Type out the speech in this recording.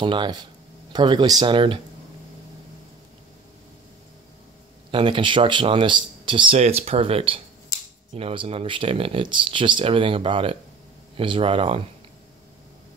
Knife. Perfectly centered. And the construction on this, to say it's perfect, you know, is an understatement. It's just everything about it is right on.